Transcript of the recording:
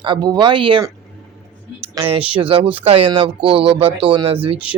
А буває, що загускає навколо батона.